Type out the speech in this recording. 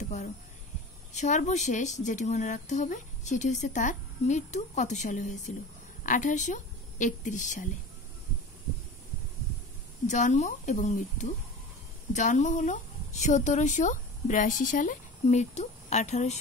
পারো। সর্বশেষ যেটি মনে রাখতে হবে সেটি হচ্ছে তার মৃত্যু কত সালে হয়েছিল, 1831 সালে। জন্ম এবং মৃত্যু, জন্ম হলো 1782 সালে, মৃত্যু 1800।